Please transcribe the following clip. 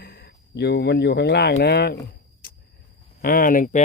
มันอยู่ข้างล่างนะ 518